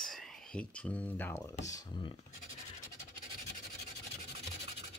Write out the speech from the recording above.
$18.